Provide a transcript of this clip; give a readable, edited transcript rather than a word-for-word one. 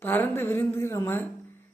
பறந்து விரிந்து நம்ம.